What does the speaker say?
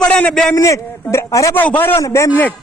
પડે ને 2 મિનિટ. અરે પણ ઉભા રહો ને 2 મિનિટ.